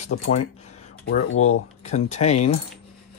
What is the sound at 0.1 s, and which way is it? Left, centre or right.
Speech, left.